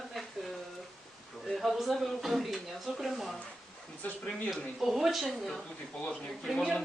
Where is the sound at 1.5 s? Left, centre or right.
Centre.